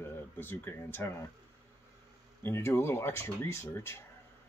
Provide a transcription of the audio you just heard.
The Bazooka antenna, and you do a little extra research,